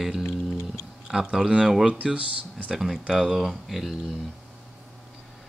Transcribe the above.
El adaptador de 9 voltios está conectado el